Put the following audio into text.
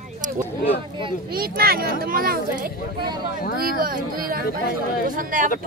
मिनटमा हान्यो भने त मजा आउँछ है। दुई रन।